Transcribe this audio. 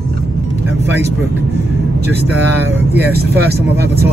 And Facebook. Just, yeah, it's the first time I've advertised.